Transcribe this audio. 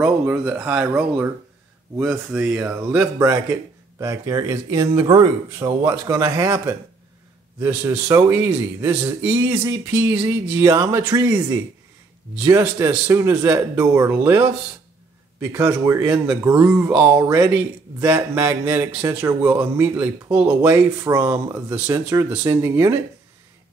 Roller, that high roller with the lift bracket back there is in the groove. So what's going to happen? This is so easy. This is easy peasy geometreezy. Just as soon as that door lifts, because we're in the groove already, that magnetic sensor will immediately pull away from the sensor, the sending unit.